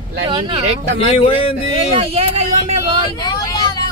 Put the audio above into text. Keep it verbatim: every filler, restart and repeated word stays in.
La indirecta más Sí, Wendy. Ella llega y yo me voy.